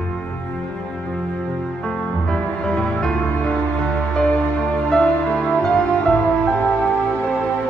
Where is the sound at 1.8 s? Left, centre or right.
Centre.